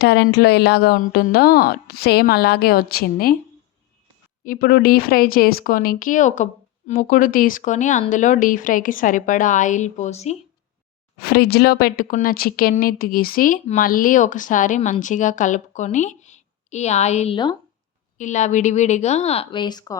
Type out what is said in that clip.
రెస్టారెంట్లో ఎలాగ ఉంటుందో సేమ్ అలాగే వచ్చింది. ఇప్పుడు డీప్ ఫ్రై చేసుకోనికి ఒక ముకుడు తీసుకొని అందులో డీప్ ఫ్రైకి సరిపడా ఆయిల్ పోసి ఫ్రిడ్జ్లో పెట్టుకున్న చికెన్ని తీసి మళ్ళీ ఒకసారి మంచిగా కలుపుకొని ఈ ఆయిల్లో ఇలా విడివిడిగా వేసుకోవాలి.